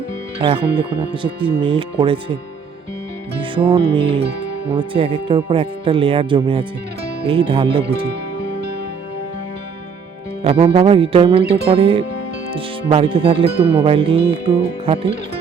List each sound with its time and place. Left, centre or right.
0.4 s speech: right
3.5 s speech: centre
10.4 s speech: right
11.4 s music: right
11.7 s speech: right